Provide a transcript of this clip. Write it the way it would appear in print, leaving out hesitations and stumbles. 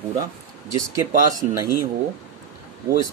पूरा। जिसके पास नहीं हो वो इस।